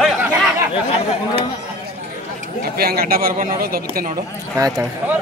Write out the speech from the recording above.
ಅಪ್ಪಿ ಹಂಗ ಅಡ್ಡ ಬರ್ಬಾರ್ದು ನೋಡು, ದೊಬ್ಬತ್ತೆ ನೋಡು. ಆಯ್ತಣ್ಣ.